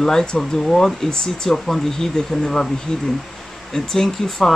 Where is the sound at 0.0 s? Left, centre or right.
Centre.